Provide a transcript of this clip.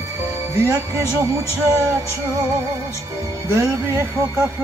De aquellos muchachos del viejo café.